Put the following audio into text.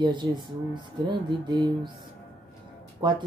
Jesus, grande Deus.